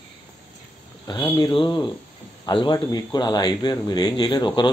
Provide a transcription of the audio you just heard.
మీరు అలవాటు మీకు కూడా అలా అయిపోయారు, మీరు ఏం చేయలేరు. ఒకరోజు.